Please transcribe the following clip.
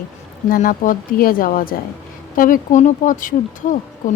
নানা পথ দিয়া যাওয়া যায়, তবে কোনো পথ শুদ্ধ, কোনো।